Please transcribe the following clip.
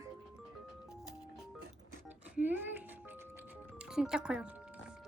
진짜 커요.